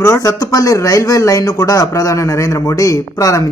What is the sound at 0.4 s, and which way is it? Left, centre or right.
Speech, left.